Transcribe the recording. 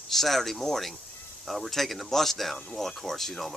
Saturday morning. We're taking the bus down. Well, of course, you know,